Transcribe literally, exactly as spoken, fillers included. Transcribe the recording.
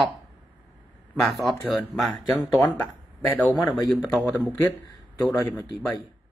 បាទស្អប់ច្រើនបាទអញ្ចឹងតន់ដាក់បេះដូងមកដើម្បីយើងបន្តទៅមុខទៀតចូលដល់ចំណុចទីបី។